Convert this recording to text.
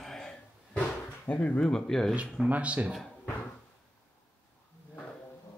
Every room up here is massive.